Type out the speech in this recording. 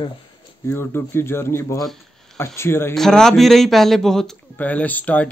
YouTube की journey बहुत अच्छी रही, खराब भी रही पहले बहुत। पहले।